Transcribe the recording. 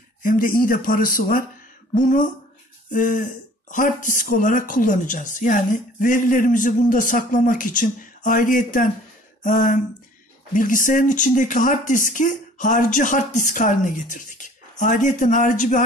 Hem de iyi de parası var. Bunu hard disk olarak kullanacağız. Yani verilerimizi bunda saklamak için ayrıyetten bilgisayarın içindeki hard diski harici hard disk haline getirdik. Ayrıyetten harici bir